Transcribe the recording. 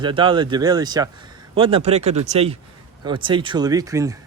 Глядали, дивилися. От, наприклад, оцей чоловік, він.